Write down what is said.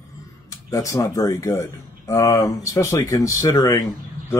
That's not very good, especially considering